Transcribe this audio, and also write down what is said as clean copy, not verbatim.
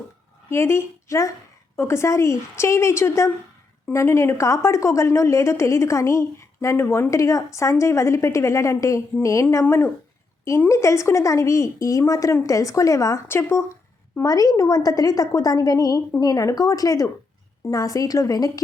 ఏది రా, ఒకసారి చేయి వేయి చూద్దాం. నన్ను నేను కాపాడుకోగలనో లేదో తెలీదు, కానీ నన్ను ఒంటరిగా సంజయ్ వదిలిపెట్టి వెళ్ళాడంటే నేను నమ్మను. ఇన్ని తెలుసుకున్న దానివి ఈ మాత్రం తెలుసుకోలేవా చెప్పు? మరీ నువ్వంత తెలివి తక్కువ దానివని నేను అనుకోవట్లేదు. నా సీట్లో వెనక్కి.